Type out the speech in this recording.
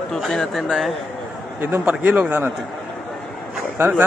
Tuh tenda-tenda ya. Itu 4 kilo ke sana tuh. Sana.